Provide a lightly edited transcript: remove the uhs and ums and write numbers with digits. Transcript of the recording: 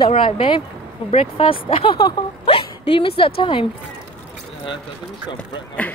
That right, babe? For breakfast? Do you miss that time? Yeah, I think so.